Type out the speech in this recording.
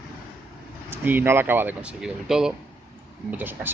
Y no lo acaba de conseguir del todo en muchas ocasiones.